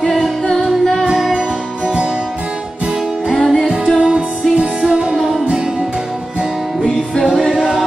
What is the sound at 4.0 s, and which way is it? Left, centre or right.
Music, right.